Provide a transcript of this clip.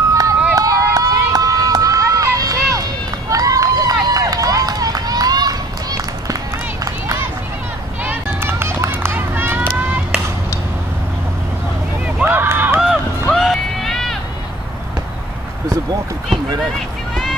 Because the ball could come right at you.